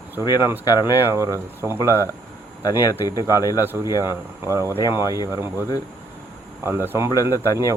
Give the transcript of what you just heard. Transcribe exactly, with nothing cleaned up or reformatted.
சூரிய நமஸ்காரமே ஒரு சொம்பில் தண்ணி எடுத்துக்கிட்டு காலையில் சூரியன் உதயமாகி வரும்போது அந்த சொம்புலேருந்து தண்ணியை.